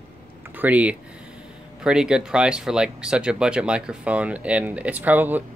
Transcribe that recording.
Pretty good price for like such a budget microphone, and it's probably